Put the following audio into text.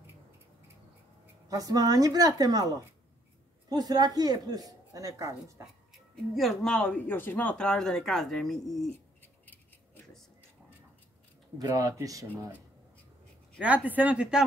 Pa smanji, brate, malo. Plus rakije, plus, da ne kažem šta. Još malo, još ćeš malo tražiti da ne kažem i... Bože, sačuvaj. Gratis onaj. Gratis, eno ti tamo.